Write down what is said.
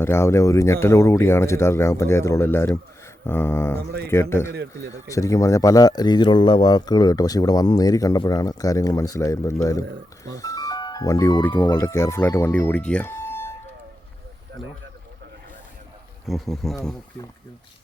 രാവിലെ ഒരു ഞെട്ടലോടുകൂടിയാണ് ചിറ്റാർ ഗ്രാമപഞ്ചായത്തിലുള്ള എല്ലാവരും കേട്ട്, ശരിക്കും പറഞ്ഞാൽ പല രീതിയിലുള്ള വാക്കുകൾ കേട്ടു. പക്ഷേ ഇവിടെ വന്ന് നേരി കണ്ടപ്പോഴാണ് കാര്യങ്ങൾ മനസ്സിലായത്. എന്തായാലും വണ്ടി ഓടിക്കുമ്പോൾ വളരെ കെയർഫുള്ളായിട്ട് വണ്ടി ഓടിക്കുക.